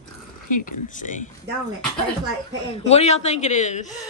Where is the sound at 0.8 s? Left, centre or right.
Left.